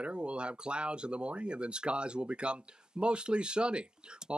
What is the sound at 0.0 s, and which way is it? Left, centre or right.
Speech, right.